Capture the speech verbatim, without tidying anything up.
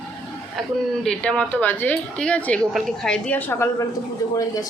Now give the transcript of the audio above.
এখন দেড়টা মতো বাজে, ঠিক আছে। গোপালকে খাইয়ে দিয়ে আর সকালবেলা তো পুজো করে গেছে।